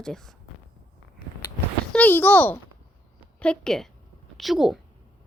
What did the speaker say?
그리고 이거 100개 주고.